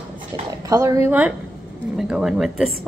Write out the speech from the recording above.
Let's get that color we want. I'm gonna go in with this